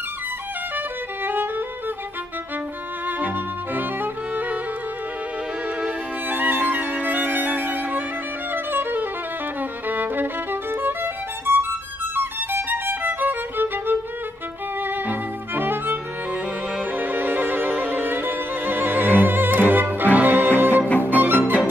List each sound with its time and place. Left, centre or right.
0.7 s music: right
3.1 s music: right
5.8 s violin: right
8.7 s music: right
9.6 s violin: right
14.8 s music: right